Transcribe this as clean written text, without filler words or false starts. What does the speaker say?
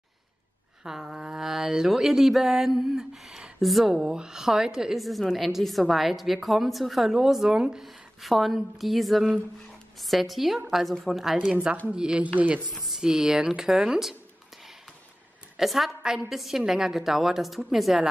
Hallo ihr Lieben! So, heute ist es nun endlich soweit. Wir kommen zur Verlosung von diesem Set hier, also von all den Sachen, die ihr hier jetzt sehen könnt. Es hat ein bisschen länger gedauert, das tut mir sehr leid.